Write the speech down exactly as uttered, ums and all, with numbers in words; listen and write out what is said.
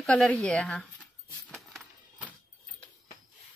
Colour ये है।